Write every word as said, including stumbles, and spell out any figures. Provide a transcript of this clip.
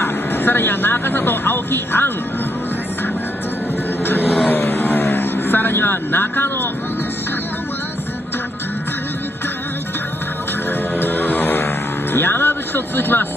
さらには中里、青木、安、さらには中野、山口と続きます。